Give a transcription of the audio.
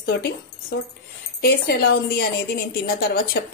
తోటి. So taste ఎలా ఉంది అనేది నేను తిన్న తర్వాత చెప్తాను.